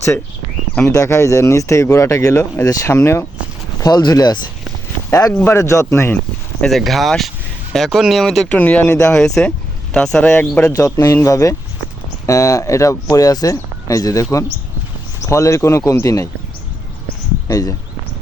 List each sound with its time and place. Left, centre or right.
0.9 s speech: left
3.8 s speech: left
5.5 s speech: left
6.7 s speech: centre
8.4 s speech: centre
9.1 s speech: centre
10.7 s speech: left
17.5 s speech: left